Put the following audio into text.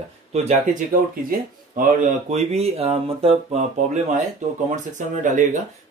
तो जाके चेकआउट कीजिए और कोई भी मतलब प्रॉब्लम आए तो कमेंट सेक्शन में डालिएगा।